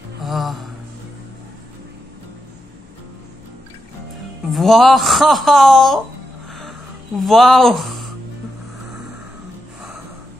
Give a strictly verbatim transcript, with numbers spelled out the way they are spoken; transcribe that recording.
Wow wow.